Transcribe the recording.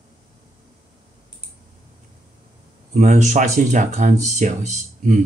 我们刷新一下，看写。